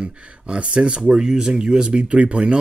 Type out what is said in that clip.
Since we're using USB 3.0,